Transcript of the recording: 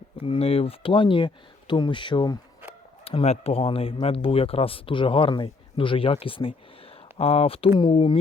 Не в плані в тому, що мед поганий, мед був якраз дуже гарний, дуже якісний. А в тому.